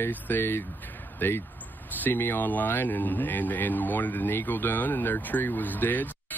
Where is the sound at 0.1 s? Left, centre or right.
Left.